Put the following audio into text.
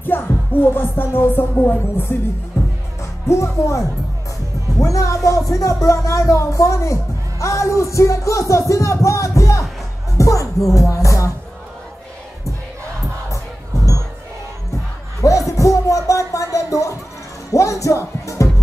Yeah, who overstand now some boy move silly. Portmore. We not about for no brand or no money. All who straight goes us in a party. Man go water. But you see Portmore bad man them though. One drop.